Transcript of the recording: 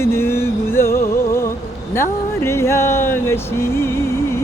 누구도 나를 향하신.